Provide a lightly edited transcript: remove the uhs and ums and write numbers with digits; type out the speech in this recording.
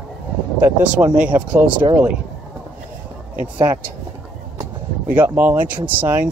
That this one may have closed early. In fact, we got mall entrance signs.